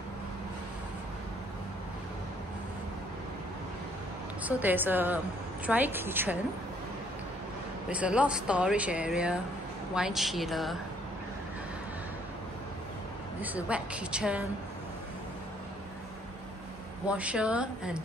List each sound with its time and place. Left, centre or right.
4.4 s a woman's voice: centre
7.9 s speech: centre
13.4 s speech: centre
17.1 s speech: centre